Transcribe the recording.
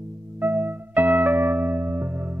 (no speech)